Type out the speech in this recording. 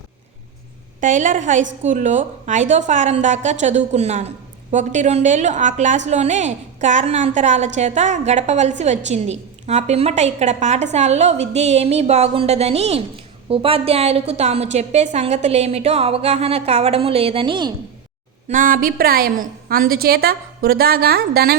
Tailor హైస్కూల్లో ఐదో ఫారందాకా చదువుకున్నాను. ఒకటి రెండేళ్ళు ఆ క్లాసులోనే కారణాంతరాలచేత గడపవలసి వచ్చింది. ఆ పిమ్మట ఇక్కడ పాఠశాలలో విద్య ఏమీ బాగుండదనీ, ఉపాధ్యాయులకు తాము చెప్పే సంగతులేమిటో అవగాహన కావడము లేదని నా అభిప్రాయము. అందుచేత వృధాగా ధన.